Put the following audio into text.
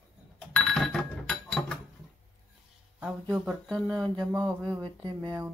अब जो बर्तन जमा हुए हुए थे मैं।